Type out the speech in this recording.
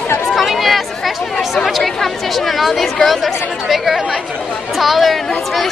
Coming in as a freshman, there's so much great competition, and all these girls are so much bigger and like taller, and it's really